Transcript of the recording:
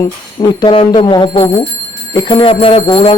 নিত্যানন্দ মহাপ্রভু। এখানে আপনারা গৌরাঙ্গ।